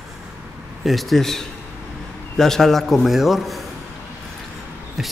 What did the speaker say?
Esta es la sala comedor.